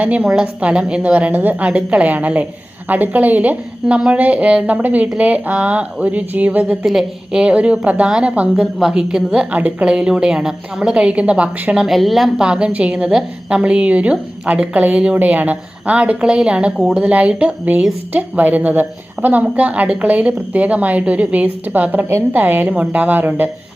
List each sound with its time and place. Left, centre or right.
0.0 s a woman's voice: centre
6.8 s a woman's voice: centre; by 23.5 s right